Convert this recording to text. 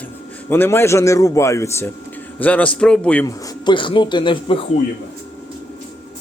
Вони майже не рубаються. Зараз спробуємо впихнути невпихуєме.